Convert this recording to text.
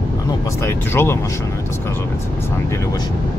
Ну, поставить тяжелую машину, это сказывается на самом деле очень.